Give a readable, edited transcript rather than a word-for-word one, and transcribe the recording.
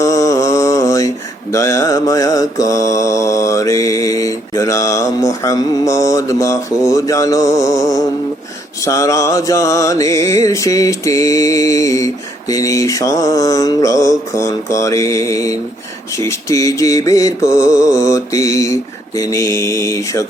দয়া মায়া করে। জনাব মুহাম্মদ মাহফুজ আলম সারা জাহানের সৃষ্টি তিনি সংরক্ষণ করেন, সৃষ্টি জীবের প্রতি তিনি।